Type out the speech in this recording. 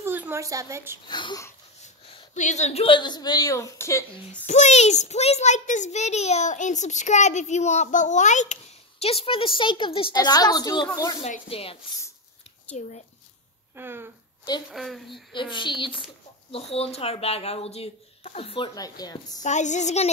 Who's more savage? Please enjoy this video of kittens. Please, please like this video and subscribe if you want, but like just for the sake of this And I will do a Fortnite dance. Do it. If she eats the whole entire bag, I will do a Fortnite dance. Guys, this is gonna